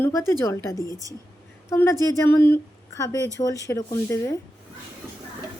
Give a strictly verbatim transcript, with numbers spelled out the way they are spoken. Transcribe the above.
অনুপাতে জলটা দিয়েছি। তোমরা যে যেমন খাবে ঝোল সেরকম দেবে।